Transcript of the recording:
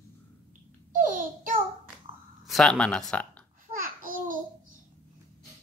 Itu. Sa mana sa? Sa ini.